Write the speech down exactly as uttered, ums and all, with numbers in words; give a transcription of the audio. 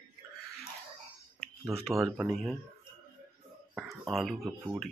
दोस्तों आज बनी है आलू की पूरी।